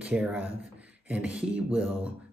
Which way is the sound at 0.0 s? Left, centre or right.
Centre.